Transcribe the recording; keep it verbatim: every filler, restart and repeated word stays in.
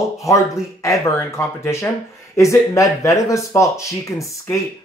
Hardly ever in competition? Is it Medvedeva's fault she can skate?